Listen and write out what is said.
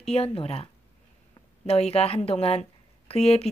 이었노라. 너희가 한동안 그의